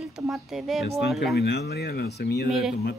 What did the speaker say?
El tomate de Ya están bola. germinadas, María, las semillas de tomate.